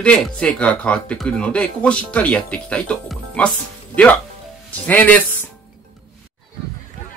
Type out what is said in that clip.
で成果が変わってくるので、ここしっかりやっていきたいと思います。では、実践です。